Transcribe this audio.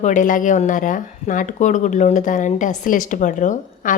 కూడా ఇలాగే ఉన్నారా? నాటుకోడి గుడ్లు వండుతానంటే అస్సలు ఇష్టపడరు.